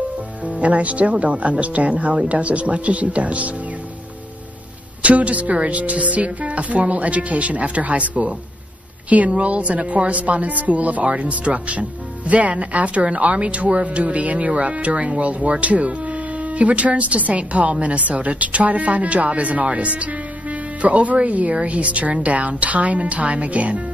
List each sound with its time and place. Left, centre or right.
0.5 s speech: right
5.0 s speech: right